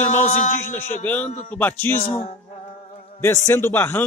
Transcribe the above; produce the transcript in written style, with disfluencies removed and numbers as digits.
Irmãos indígenas chegando para o batismo, descendo o barranco.